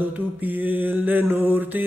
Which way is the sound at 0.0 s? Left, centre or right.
Right.